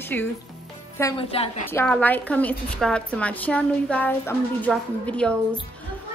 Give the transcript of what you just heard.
Shoes. Tell me what y'all think. Y'all like, comment, and subscribe to my channel, you guys. I'm gonna be dropping videos.